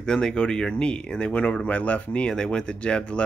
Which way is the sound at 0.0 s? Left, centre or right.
Centre.